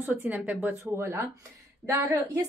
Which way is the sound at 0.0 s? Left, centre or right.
Right.